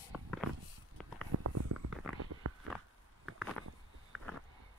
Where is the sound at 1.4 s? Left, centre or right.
Right.